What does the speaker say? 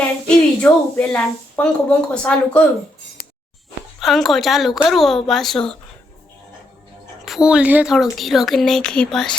TV જોવું પહેલા, પંખો બંખો ચાલુ કરું. પંખો ચાલુ કરવો પાછો. ફૂલ છે, થોડોક ધીરો કરી નાખી પાછો.